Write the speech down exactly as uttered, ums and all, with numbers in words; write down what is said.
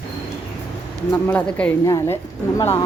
നമ്മളത് കഴിഞ്ഞാൽ നമ്മൾ.